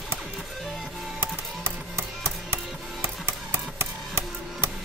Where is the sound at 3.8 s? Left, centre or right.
Right.